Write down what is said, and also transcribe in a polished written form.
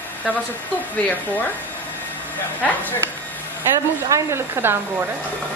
Daar was het top weer voor. Hè? En het moest eindelijk gedaan worden.